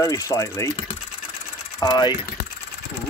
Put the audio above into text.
Very slightly. I